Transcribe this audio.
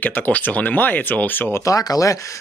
Яке також цього немає, цього всього, так, але.